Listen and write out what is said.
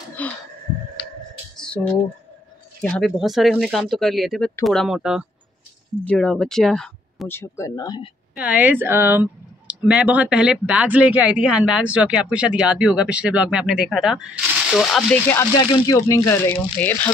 सो यहाँ पे बहुत सारे हमने काम तो कर लिए थे, पर थोड़ा मोटा जड़ा बच्चा मुझे करना है। गाइस मैं बहुत पहले बैग्स लेके आई थी, हैंड बैग्स, जो कि आपको शायद याद भी होगा, पिछले ब्लॉग में आपने देखा था। तो अब देखिए, अब जाके उनकी ओपनिंग कर रही हूँ। हे।